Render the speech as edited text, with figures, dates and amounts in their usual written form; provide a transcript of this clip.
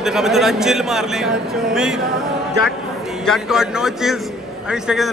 देखा थोड़ा चिल मार लें भी। Jatt got no chills. I.